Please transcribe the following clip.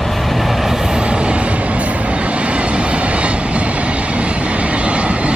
(no speech)